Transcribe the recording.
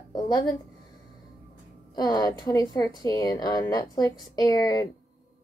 11th, 2013 on Netflix, aired.